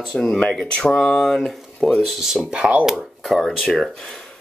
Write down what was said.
Megatron. Boy, this is some power cards here.